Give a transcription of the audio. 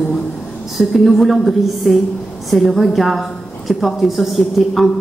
Ce que nous voulons briser, c'est le regard que porte une société.